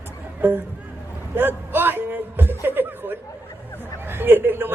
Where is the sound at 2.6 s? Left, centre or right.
Right.